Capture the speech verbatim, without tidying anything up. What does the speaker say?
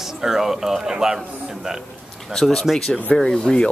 Or a, a, a lab in that. that class. So this makes it very real.